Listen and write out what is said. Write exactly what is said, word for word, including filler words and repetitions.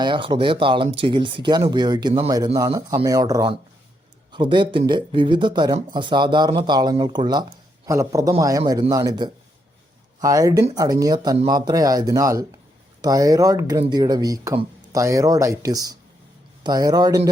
ഹൃദയതാളം ചികിത്സിക്കാൻ ഉപയോഗിക്കുന്ന മരുന്നാണ് അമിയോഡറോൺ. ഹൃദയത്തിൻ്റെ വിവിധ തരം അസാധാരണ താളങ്ങൾക്കുള്ള ഫലപ്രദമായ മരുന്നാണിത്. അയഡിൻ അടങ്ങിയ തന്മാത്രയായതിനാൽ തൈറോയ്ഡ് ഗ്രന്ഥിയുടെ വീക്കം, തൈറോയ്ഡൈറ്റിസ്, തൈറോയ്ഡിൻ്റെ.